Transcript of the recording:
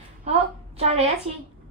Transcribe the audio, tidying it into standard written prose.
好，再嚟一次。